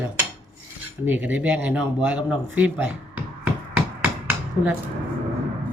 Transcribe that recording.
อันนี้ก็ได้แบ่งให้น้องบอยกับน้องฟิล์มไป ผู้ละ